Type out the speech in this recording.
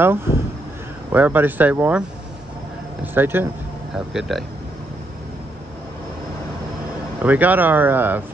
Well, everybody stay warm and stay tuned. Have a good day. We got our